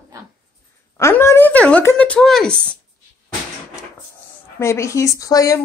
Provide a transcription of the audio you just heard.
No. I'm not either. Look at the toys. Maybe he's playing.